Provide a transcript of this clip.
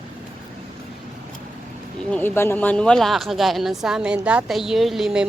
Yung iba naman wala, kagaya ng sa amin. Dati yearly may